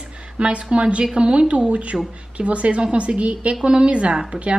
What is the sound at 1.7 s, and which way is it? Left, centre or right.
A woman's voice, right.